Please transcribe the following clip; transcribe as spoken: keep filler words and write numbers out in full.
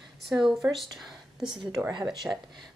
So first, this is the door, I have it shut.